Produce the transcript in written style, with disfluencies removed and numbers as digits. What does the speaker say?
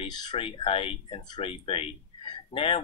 3A and 3B. Now